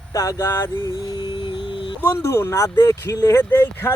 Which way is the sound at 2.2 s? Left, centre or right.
Left.